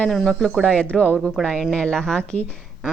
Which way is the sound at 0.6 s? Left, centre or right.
Centre.